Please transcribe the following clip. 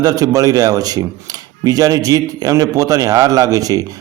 અંદરથી બળી રહ્યા હોય છે. બીજાની જીત એમને પોતાની હાર લાગે છે.